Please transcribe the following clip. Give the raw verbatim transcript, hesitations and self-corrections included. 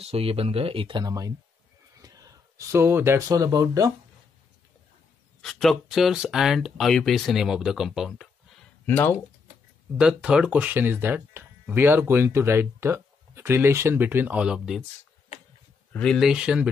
सो ये बन गया ethanamine. So that's all about the structures and I U P A C name of the compound. Now the third question is that we are going to write the relation between all of these. Relation.